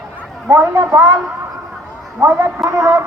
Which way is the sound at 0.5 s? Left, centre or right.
Right.